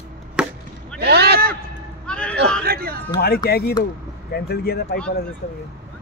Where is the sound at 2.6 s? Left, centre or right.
Right.